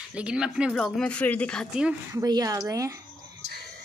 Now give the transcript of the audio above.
लेकिन मैं अपने व्लॉग में फिर दिखाती हूँ। भैया आ गए हैं।